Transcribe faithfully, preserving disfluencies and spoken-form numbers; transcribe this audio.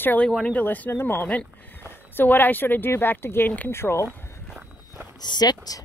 Necessarily wanting to listen in the moment. So what I sort of do back to gain control, sit.